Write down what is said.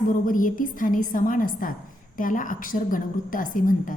बरोबर येती स्थाने समान असतात, त्याला अक्षर गणवृत्त असे म्हणतात.